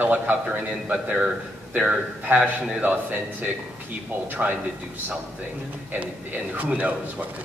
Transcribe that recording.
Helicoptering in, but they're passionate, authentic people trying to do something, and who knows what could